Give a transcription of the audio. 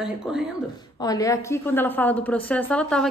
Recorrendo. Olha, aqui quando ela fala do processo, ela estava